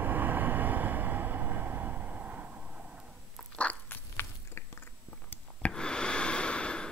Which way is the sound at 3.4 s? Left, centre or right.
Centre.